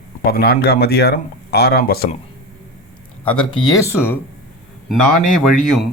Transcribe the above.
14ஆம் அதிகாரம் 6ஆம் வசனம். அதற்கு இயேசு, நானே வழியும்.